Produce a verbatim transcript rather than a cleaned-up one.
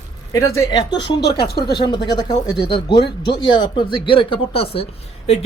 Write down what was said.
এটা যে এত সুন্দর কাজ করে, এটা সামনে থেকে দেখাও। এই যে এটার গড়ের ইয়া আপনার যে গেরের কাপড়টা আছে, এই।